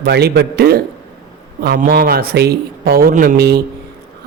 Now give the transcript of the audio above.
வழிபட்டு அமாவாசை, பௌர்ணமி,